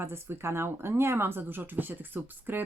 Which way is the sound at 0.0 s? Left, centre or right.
Right.